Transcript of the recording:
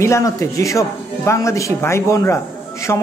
মিলানোতে যেসব বাংলাদেশি ভাই বোনরা।